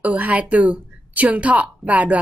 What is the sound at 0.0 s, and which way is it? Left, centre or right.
A woman's voice, centre.